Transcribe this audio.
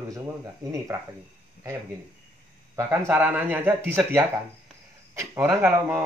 Gus Unggul enggak. Ini prakteknya kayak begini. Bahkan sarananya aja disediakan. Orang kalau mau